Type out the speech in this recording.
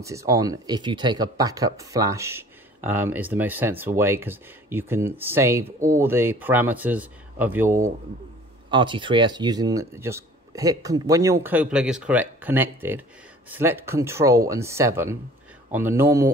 It's on, if you take a backup flash, is the most sensible way, because you can save all the parameters of your RT3S using just hit when your Coplug is connected, select Control and 7 on the normal